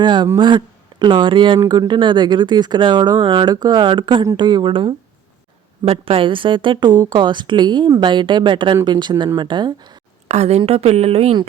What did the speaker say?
అమ్మ లారీ అనుకుంటే నా దగ్గరికి తీసుకురావడం, ఆడుకో ఆడుకో అంటూ ఇవ్వడం. బట్ ప్రైజెస్ అయితే టూ కాస్ట్లీ, బయటే బెటర్ అనిపించింది అనమాట. అదేంటో పిల్లలు.